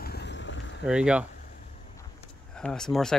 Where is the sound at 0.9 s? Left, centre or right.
Centre.